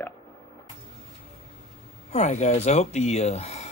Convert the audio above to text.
Alright guys, I hope the